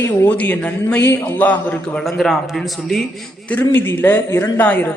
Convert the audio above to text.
ஓதிய நன்மையை அல்லாஹ் அவருக்கு வழங்குறான் அப்படின்னு சொல்லி திர்மிதியில 2000.